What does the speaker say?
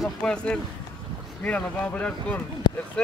Nos puede hacer. Mira, nos vamos a operar con el